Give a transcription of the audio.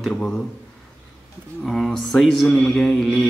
ಇರ್ಬೋದು. ಸೈಜ್ ನಿಮಗೆ ಇಲ್ಲಿ.